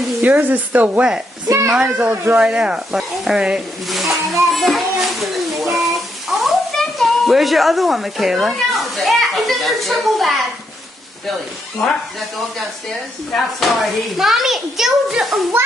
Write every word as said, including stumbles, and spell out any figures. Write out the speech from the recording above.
Yours is still wet. See, mine is all dried out. Like, all right. Where's your other one, Michaela? Yeah, it's in the triple bag. Billy. What? Is that dog downstairs? Outside here. Mommy, dude, what?